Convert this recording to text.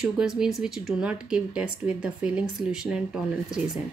Sugars means which do not give test with the Fehling solution and Tollens reagent.